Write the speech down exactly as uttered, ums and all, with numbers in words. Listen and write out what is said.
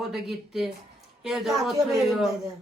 O da gitti. Evde Yatıyorum oturuyor. evimde de.